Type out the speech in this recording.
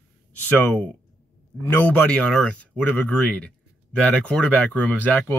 So nobody on earth would have agreed that a quarterback room of Zach